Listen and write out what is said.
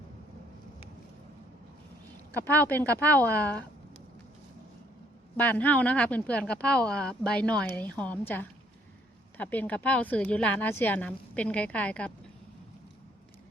กะเพราเป็นกะเพรา บ้านเฮานะคะเพื่อนๆกะเพราใบหน่อยหอมจ้ะ ถ้าเป็นกะเพราซื้ออยู่ร้านอาเซียนะเป็นคล้ายๆกับ